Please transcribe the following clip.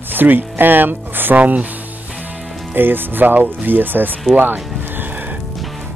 3M from ASVAL VSS line.